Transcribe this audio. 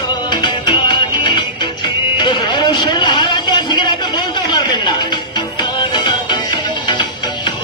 দেখুন, ওর শরীরে হাড় আছে কিনা আপনি বলতেও পারবেন না।